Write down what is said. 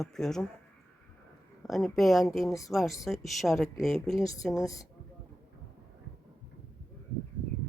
Yapıyorum. Hani beğendiğiniz varsa işaretleyebilirsiniz.